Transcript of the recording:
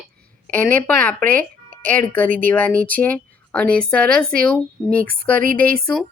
એને પણ આપણે એડ કરી દેવાની છે અને સરસ એવું મિક્સ કરી દઈશું.